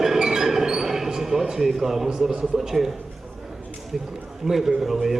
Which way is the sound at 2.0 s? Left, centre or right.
Right.